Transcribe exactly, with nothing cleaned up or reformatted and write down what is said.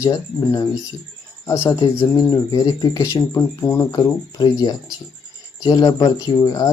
બનાવી છે. આ સાથે જમીનનું વેરિફિકેશન પણ પૂર્ણ કરવું ફરજિયાત છે. જે લાભાર્થીઓએ આ